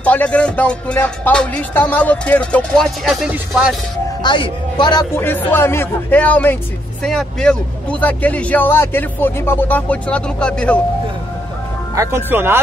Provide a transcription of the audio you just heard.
Paulo é grandão, tu não é paulista maloqueiro, teu corte é sem disfarce. Aí, para com isso, amigo, realmente, sem apelo. Tu usa aquele gel lá, aquele foguinho pra botar ar-condicionado no cabelo. Ar-condicionado?